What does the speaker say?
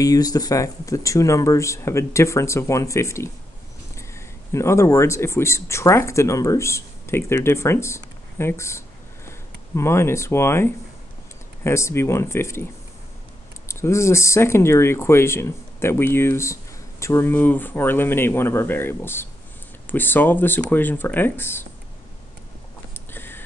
We use the fact that the two numbers have a difference of 150. In other words, if we subtract the numbers, take their difference, x minus y has to be 150. So this is a secondary equation that we use to remove or eliminate one of our variables. If we solve this equation for x,